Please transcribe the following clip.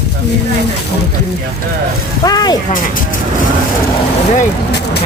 อืม เอาไปกิน ไปค่ะ ไปเลย